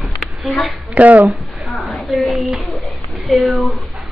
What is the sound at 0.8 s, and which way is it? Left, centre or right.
Speech, right.